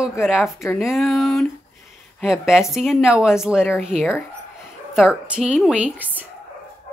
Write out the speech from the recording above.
Good afternoon. I have Bessie and Noah's litter here. 13 weeks.